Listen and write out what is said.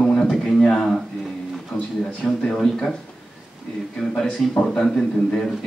Una pequeña consideración teórica que me parece importante entender.